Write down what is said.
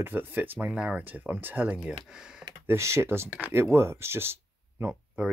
That fits my narrative. I'm telling you, this shit doesn't, it works, just not very.